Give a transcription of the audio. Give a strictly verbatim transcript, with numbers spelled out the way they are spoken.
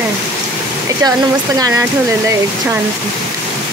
याच्यावरनं मस्त गाणं आठवलेलं आहे एक छान.